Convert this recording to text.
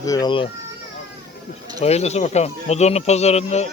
Eyvallah. Hayırlısı bakalım. Mudurnu pazarında.